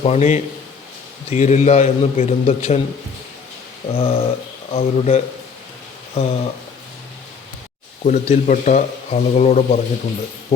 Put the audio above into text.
പണി തീരില്ല എന്ന് പെരുന്തച്ചൻ അവരുടെ കുലത്തിൽപ്പെട്ട ആളുകളോട് പറഞ്ഞിട്ടുണ്ട്.